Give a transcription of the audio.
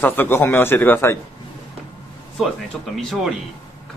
早速本命教えてください。そうですね、ちょっと未勝利。